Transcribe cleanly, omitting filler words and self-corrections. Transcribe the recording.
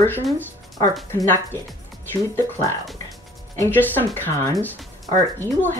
Versions are connected to the cloud. And just some cons are you will